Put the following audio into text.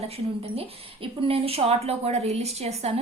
Collection ఉంటుంది. ఇప్పుడు నేను షార్ట్లో కూడా రిలీజ్ చేస్తాను.